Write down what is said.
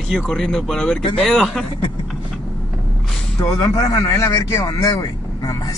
Corriendo para ver qué pedo. Todos van para Manuel a ver qué onda, güey. Nada más.